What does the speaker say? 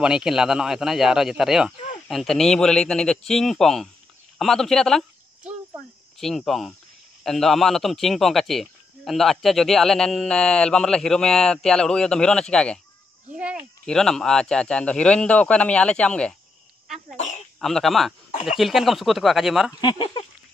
Bani kin lada no etana jaro jeta reyo. Ente ni bu leli tana, ni do Chingpong. Ama nutum china talang? Chingpong. Chingpong. Endo ama nutum Chingpong kachi. Endo acha jodi ale nen album re le hero me teya le udu dom hero na chi kage? Hero. Hero nam? Acha, acha. Endo heroine do okoy nami, ale chi amge? Am do kama? Acha, chilken kom suku tekoa kaji mar?